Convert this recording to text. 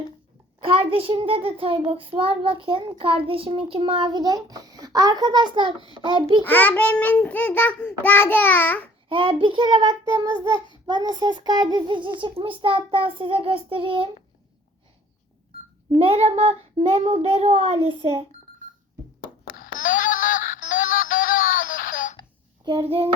Kardeşimde de Toy Box var. Bakın kardeşiminki mavi renk. Arkadaşlar bir kere Abimin de dadı. Bir kere baktığımızda bana ses kaydedici çıkmıştı. Hatta size göstereyim. Merhaba Memo Bero ailesi. Merhaba Memo Bero ailesi. Gördüğünüz